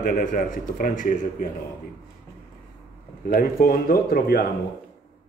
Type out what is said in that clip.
Dell'esercito francese qui a Novi. Là in fondo troviamo